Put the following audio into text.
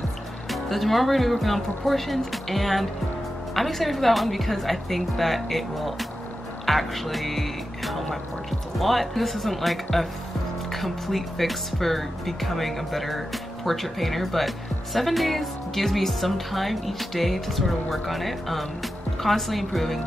So tomorrow we're gonna be working on proportions, and I'm excited for that one because I think that it will actually help my portraits a lot. This isn't like a complete fix for becoming a better portrait painter, but 7 days gives me some time each day to sort of work on it. Constantly improving.